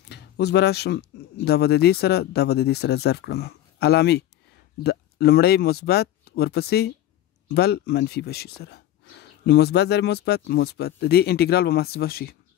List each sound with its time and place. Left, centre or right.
0.1 s speech: left